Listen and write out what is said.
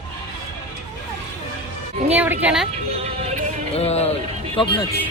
ഇനി എവിടേക്കാണ്? Coconut.